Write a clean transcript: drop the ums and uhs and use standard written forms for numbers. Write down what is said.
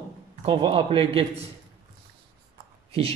qu'on va appeler get fichier.